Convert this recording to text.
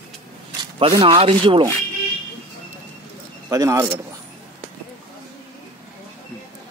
16 inch விழும். 16 கடுப்பா.